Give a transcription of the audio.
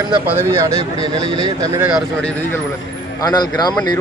பதவியை அடையக்கூடிய நிலையிலேயே தமிழக அரசினுடைய விதிகள் உள்ளது. ஆனால் கிராம